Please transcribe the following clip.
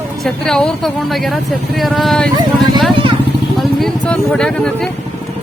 ಛತ್ರಿ ಅವ್ರು ತಗೊಂಡೋಗ್ಯಾರ, ಛತ್ರಿಯಾರ ಇಸ್ಕೊಂಡಿಲ್ಲ. ಅಲ್ಲಿ ಮಿಂಚ್ ಒಂದ್ ಹೊಡ್ಯಾಕಂದೈತಿ.